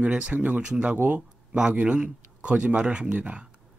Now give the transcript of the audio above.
생명을 준다고 마귀는 거짓말을 합니다.